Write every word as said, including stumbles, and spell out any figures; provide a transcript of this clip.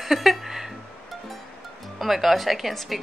Oh my gosh, I can't speak.